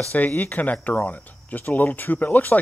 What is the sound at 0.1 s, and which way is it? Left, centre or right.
Speech, left.